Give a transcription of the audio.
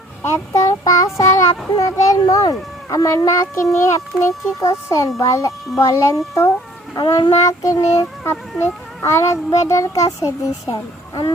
এত পাশার আপনাদের মন। আমার মাকে নিয়ে আপনি কি করছেন বলেন তো? আমার মাকে নিয়ে আপনি আর এক বেডের কাছে দিছেন।